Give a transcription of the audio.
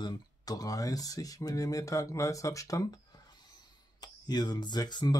Sind 30 mm Gleisabstand. Hier sind 36.